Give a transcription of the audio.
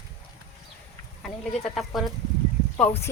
आणि लगेच आता परत पाऊस.